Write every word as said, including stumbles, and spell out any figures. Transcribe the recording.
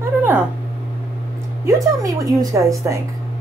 I don't know. You tell me what you guys think.